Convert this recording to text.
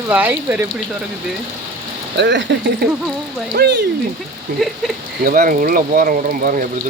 வாய் பேர் எப்படி திறக்குது? இங்க பாருங்க, உள்ள போற விடுறோம் பாருங்க எப்படி.